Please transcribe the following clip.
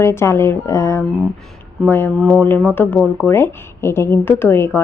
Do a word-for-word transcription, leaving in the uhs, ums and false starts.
চালের মোলের মতো গোল করে এটা কিন্তু তৈরি করা।